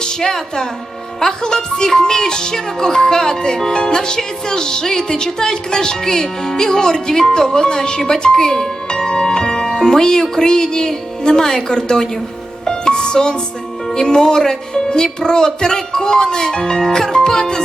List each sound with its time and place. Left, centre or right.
0.0 s a woman's voice: centre
12.6 s music: centre
13.9 s speech: centre